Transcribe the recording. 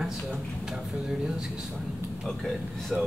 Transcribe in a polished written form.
So without further ado, let's get started. Okay, so.